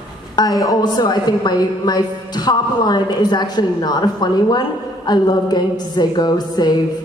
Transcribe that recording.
I think my top line is actually not a funny one. I love getting to say, go save.